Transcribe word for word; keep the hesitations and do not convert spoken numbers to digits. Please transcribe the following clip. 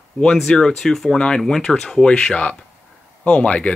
one zero two four nine Winter Toy Shop. Oh my goodness.